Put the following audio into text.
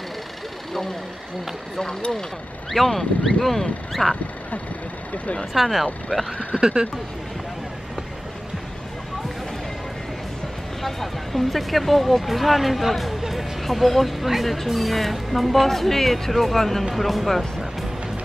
영궁사. 사는 없고요. 검색해보고 부산에서 가보고 싶은 데 중에 넘버 3에 들어가는 그런 거였어요.